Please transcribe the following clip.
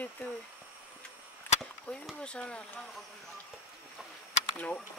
Tu. Koyu sana. No.